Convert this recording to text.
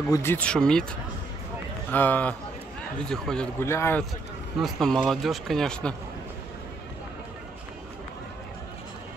Гудит, шумит. Люди ходят, гуляют. Ну, в основном молодежь, конечно.